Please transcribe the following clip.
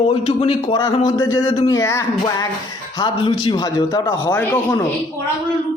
ওইটুকুনি করার মধ্যে যদি তুমি এক এক হাত লুচি ভাজো, তা ওটা হয় কখনো? এই কড়াগুলো।